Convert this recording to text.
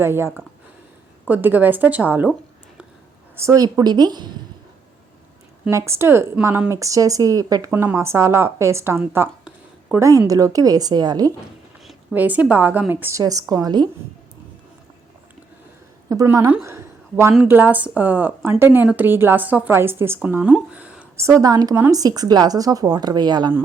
అయ్యాక కొద్దిగా వేస్తే చాలు. సో ఇప్పుడు ఇది నెక్స్ట్ మనం మిక్స్ చేసి పెట్టుకున్న మసాలా పేస్ట్ అంతా కూడా ఇందులోకి వేసేయాలి. వేసి బాగా మిక్స్ చేసుకోవాలి. ఇప్పుడు మనం 1 గ్లాస్, అంటే నేను 3 glasses of rice తీసుకున్నాను. సో దానికి మనం 6 glasses of water వేయాలన్నమాట.